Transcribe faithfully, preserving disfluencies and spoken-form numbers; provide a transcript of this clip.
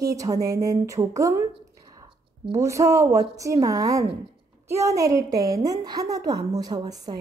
전에는 조금 무서웠지만 뛰어내릴 때에는 하나도 안 무서웠어요.